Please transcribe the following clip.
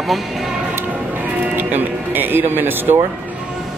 Them and eat them in the store.